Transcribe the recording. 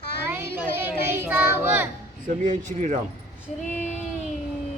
आणि कैकेयीचा वर. समी आणि श्रीराम. श्री.